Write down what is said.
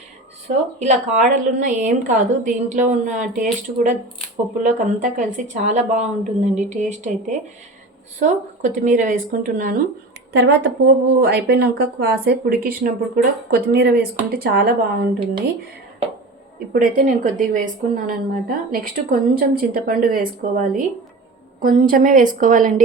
So ఇలా కాడలున్న ఏం కాదు, దీంట్లో ఉన్న టేస్ట్ కూడా పప్పులోకి అంతా కలిసి చాలా బాగుంటుందండి టేస్ట్ అయితే. సో కొత్తిమీర వేసుకుంటున్నాను. తర్వాత పోపు అయిపోయినాక కాసేపు ఉడికించినప్పుడు కూడా కొత్తిమీర వేసుకుంటే చాలా బాగుంటుంది. ఇప్పుడైతే నేను కొద్దిగా వేసుకున్నాను అనమాట. నెక్స్ట్ కొంచెం చింతపండు వేసుకోవాలి, కొంచెమే వేసుకోవాలండి.